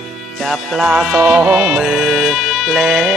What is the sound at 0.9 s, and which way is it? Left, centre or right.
Music, centre.